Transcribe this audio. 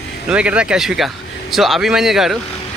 నువ్వు ఇక్కడ కశ్విక. సో అభిమన్యు గారు.